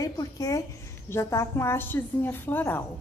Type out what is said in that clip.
Porque já tá com a hastezinha floral.